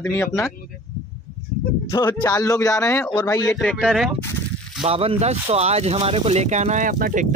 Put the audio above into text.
आदमी अपना, तो 4 लोग जा रहे हैं। और भाई ये ट्रैक्टर है 5210, तो आज हमारे को लेके आना है अपना ट्रैक्टर।